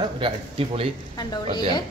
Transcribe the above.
ഒരു അടിപൊളി കണ്ടോ, ഉള്ളില്?